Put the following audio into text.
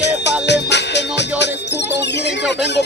Vale más que no llores, puto. Miren, yo vengo.